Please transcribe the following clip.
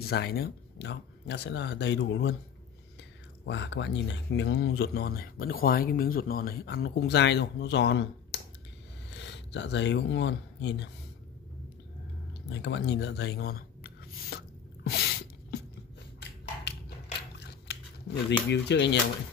Dài nữa. Đó, nó sẽ là đầy đủ luôn. Wow, các bạn nhìn này, miếng ruột non này, vẫn khoái cái miếng ruột non này, ăn nó không dai đâu, nó giòn. Dạ dày cũng ngon, nhìn này. Này các bạn nhìn dạ dày ngon không? Để review trước anh em vậy.